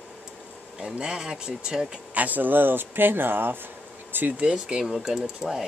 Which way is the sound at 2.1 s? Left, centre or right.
Right.